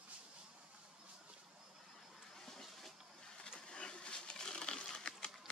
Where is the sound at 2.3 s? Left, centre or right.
Centre.